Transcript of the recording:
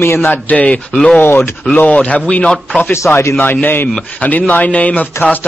Me in that day, Lord, Lord, have we not prophesied in thy name, and in thy name have cast